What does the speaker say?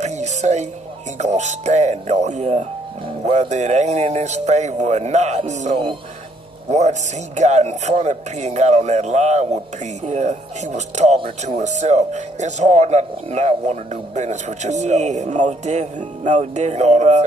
P say, he gonna stand on it. Yeah. Whether it ain't in his favor or not. So once he got in front of P and got on that line with P, he was talking to himself. It's hard not want to do business with yourself. Yeah, most definitely. Most definitely, You know what I'm bro.